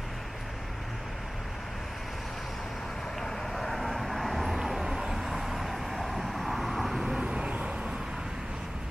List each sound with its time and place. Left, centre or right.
3.2 s vehicle: centre
7.1 s vehicle: centre